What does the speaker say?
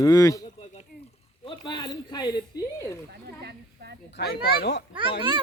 ย โอ้ย ปลานี่มันไข่เลยติ ไข่ปล่อยเนาะ ปล่อย